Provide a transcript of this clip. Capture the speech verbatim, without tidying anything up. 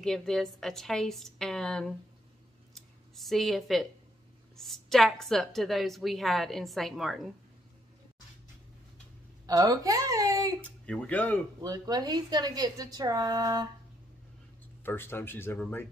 Give this a taste and see if it stacks up to those we had in Saint Martin. Okay. Here we go. Look what he's gonna get to try. First time she's ever made